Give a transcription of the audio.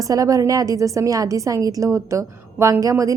मसाला भरण्याआधी जसं मी आधी सांगितलं होतं, वांग्यामधील.